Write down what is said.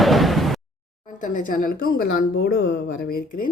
தன்னை சேனலுக்கு உங்கள் அன்போடு வரவேற்கிறேன்.